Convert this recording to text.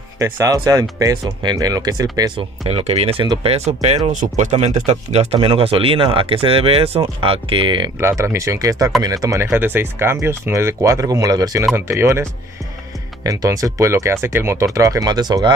Pesada, o sea, en peso, en lo que es el peso, en lo que viene siendo peso, pero supuestamente esta gasta menos gasolina. ¿A qué se debe eso? A que la transmisión que esta camioneta maneja es de 6 cambios, no es de 4 como las versiones anteriores. Entonces, pues lo que hace que el motor trabaje más desahogado.